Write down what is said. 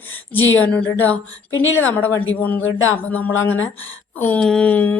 ജിയോനുണ്ട് കേട്ടോ. പിന്നിൽ നമ്മുടെ വണ്ടി പോകുന്നത് കേട്ടോ. അപ്പം നമ്മളങ്ങനെ.